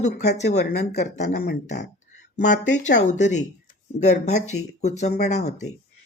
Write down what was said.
दुःखाचे वर्णन करताना म्हणतात, मातेच्या उदरी गर्भाची कुचंबणा होते.